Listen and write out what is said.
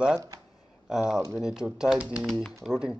That we need to type the routing.